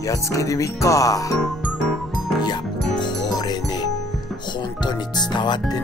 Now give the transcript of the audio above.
やっつけてみっか。いや、これね、本当に伝わって。